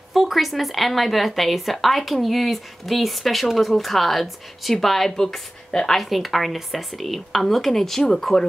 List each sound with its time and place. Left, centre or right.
0.1 s speech: centre
5.9 s speech: centre